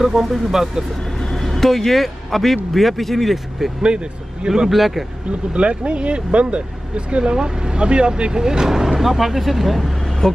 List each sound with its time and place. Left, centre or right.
0.0 s speech: centre
1.4 s a man's voice: centre
3.8 s speech: right
4.6 s a man's voice: centre
5.5 s speech: right; by 9.9 s centre
10.2 s speech: centre